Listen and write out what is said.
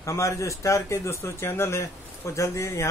हमारे जो स्टार के दोस्तों चैनल है वो जल्दी यहाँ।